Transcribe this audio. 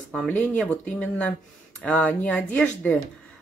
Расхламление вот именно не одежды,